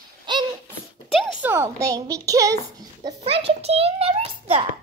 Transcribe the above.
And do something because the friendship team never stops.